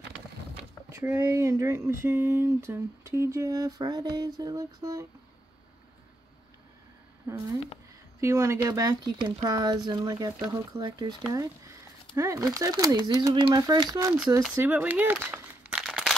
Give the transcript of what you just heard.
Tray and drink machines and TGI Fridays, it looks like. Alright. If you want to go back, you can pause and look at the whole collector's guide. Alright, let's open these. These will be my first one, so let's see what we get.